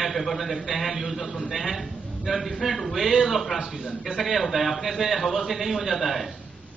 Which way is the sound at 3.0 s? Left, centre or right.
Centre.